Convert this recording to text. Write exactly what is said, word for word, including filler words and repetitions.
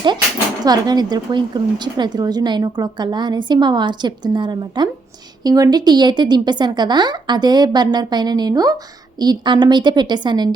త్వరగా నిద్రపోయి ఇంక నుంచి ప్రతిరోజు నైన్ ఓ క్లాక్ కల్లా అనేసి మా వారు చెప్తున్నారనమాట. ఇంకోండి, టీ అయితే దింపేశాను కదా, అదే బర్నర్ పైన నేను ఈ అన్నం అయితే పెట్టేశానండి.